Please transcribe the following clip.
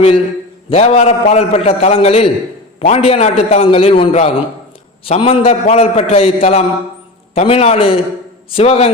தேவார பாடல் பெற்ற தலங்களில் பாண்டிய நாட்டு தலங்களில் ஒன்றாகும். சம்பந்தர் பாடல் பெற்ற இத்தலம் தமிழ்நாடு சிவகங்கை.